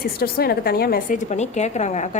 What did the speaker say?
சிஸ்டர்ஸும் எனக்கு தனியாக மெசேஜ் பண்ணி கேட்குறாங்க, அக்கா.